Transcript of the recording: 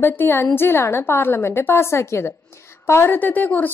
1955-ലാണ് parliament പാസാക്കിയത്. പൗരത്വത്തെക്കുറിച്ച്.